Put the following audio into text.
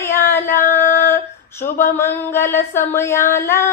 Shubhmangal समयाला.